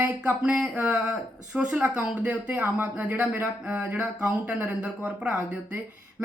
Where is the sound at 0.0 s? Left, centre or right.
Centre.